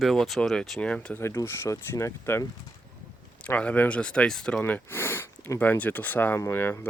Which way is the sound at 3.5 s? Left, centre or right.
Centre.